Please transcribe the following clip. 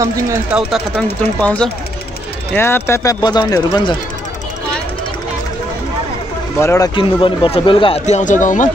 Something यताउता खतरङ कुतरुङ पाउँछ। यहाँ प्याप प्याप बजाउनेहरू पनि छ। भरे एउटा किन्नु पनि पर्छ, बेलुका हात्ती आउँछ गाउँमा।